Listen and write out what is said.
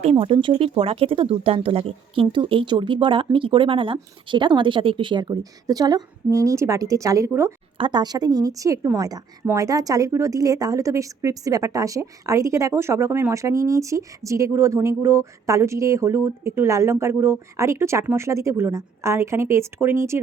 এই মটন চর্বির বড়া খেতে তো দুর্দান্ত লাগে, কিন্তু এই চর্বির বড়া আমি কী করে বানালাম সেটা তোমাদের সাথে একটু শেয়ার করি। তো চলো, নিয়ে নিয়েছি বাটিতে চালের গুঁড়ো আর তার সাথে নিয়ে নিচ্ছি একটু ময়দা। ময়দা আর চালের গুঁড়ো দিলে তাহলে তো বেশ ক্রিপসি ব্যাপারটা আসে। আর এদিকে দেখো সব রকমের মশলা নিয়ে নিয়েছি, জিরে গুঁড়ো, ধনে গুঁড়ো, কালো জিরে, হলুদ, একটু লাল লঙ্কার গুঁড়ো আর একটু চাট মশলা দিতে ভুলো না। আর এখানে পেস্ট করে নিয়েছি।